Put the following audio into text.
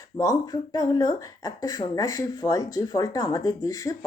Monk ফ্রুটটা হলো একটা সন্ন্যাসীর ফল, যে ফলটা আমাদের দেশে।